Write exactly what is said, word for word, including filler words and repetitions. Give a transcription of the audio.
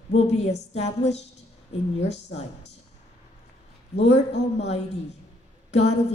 will be established in your sight. Lord Almighty, God of